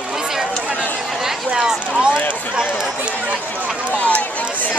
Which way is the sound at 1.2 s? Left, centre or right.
Centre.